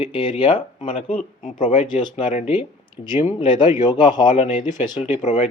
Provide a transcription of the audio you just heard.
Area మనకు provide చేస్తున్నారండి. Gym లేదా యోగా హాల్ అనేది ఫెసిలిటీ ప్రొవైడ్.